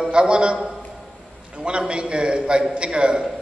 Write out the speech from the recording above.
I wanna make like take a